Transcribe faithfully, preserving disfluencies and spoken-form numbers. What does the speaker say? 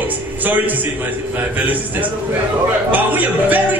Sorry to say, my my fellow sisters, but we are very.